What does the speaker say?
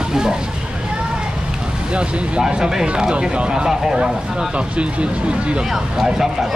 是无？要先来，上面基隆找他，要找轩轩去基隆。来300。